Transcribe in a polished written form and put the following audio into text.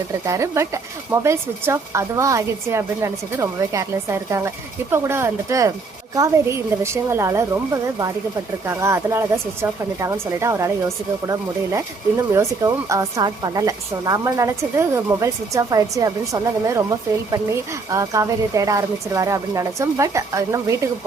இருக்காரு. But mobile சுவிட்ச் of அதுவா ஆகிடுச்சு அப்படின்னு நினைச்சது ரொம்பவே கேர்லெஸ்ஸாக இருக்காங்க. இப்போ கூட வந்துட்டு காவேரி இந்த விஷயங்களால ரொம்பவே பாதிக்கப்பட்டிருக்காங்க. அதனால தான் சுவிட்ச் ஆஃப் பண்ணிட்டாங்கன்னு சொல்லிட்டு அவரால் யோசிக்க கூட முடியல. இன்னும் யோசிக்கவும் ஸ்டார்ட் பண்ணலை. ஸோ நம்ம நினச்சது மொபைல் சுவிட்ச் ஆஃப் ஆயிடுச்சு அப்படின்னு சொன்னதுமே ரொம்ப ஃபீல் பண்ணி காவேரியை தேட ஆரம்பிச்சிருவாரு அப்படின்னு நினச்சோம். பட் இன்னும் வீட்டுக்கு